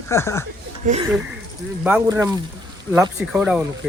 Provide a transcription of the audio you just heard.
બાંગુરના લાપસી ખવડાવવાનું કે.